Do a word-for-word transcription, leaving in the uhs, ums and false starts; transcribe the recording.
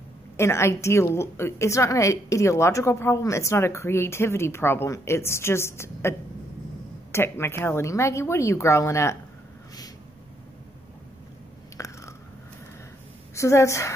an ideal, it's not an ideological problem, it's not a creativity problem, it's just a technicality. Maggie, what are you growling at? So that's